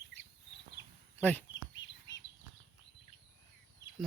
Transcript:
ভাই।